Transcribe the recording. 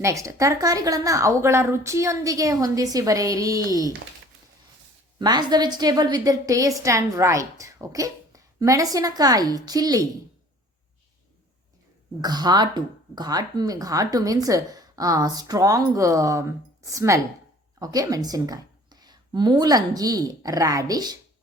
Next, ತರಕಾರಿಗಳನ್ನು ಅವುಗಳ ರುಚಿಯೊಂದಿಗೆ ಹೊಂದಿಸಿ ಬರೆಯಿರಿ. Match the vegetable with the taste and write. Okay. ಮೆಣಸಿನಕಾಯಿ, ಚಿಲ್ಲಿ. ಘಾಟು. ಘಾಟು means strong smell. Okay, ಮೆಣಸಿನಕಾಯಿ. ಮೂಲಂಗಿ, ರ್ಯಾಡಿಶ್.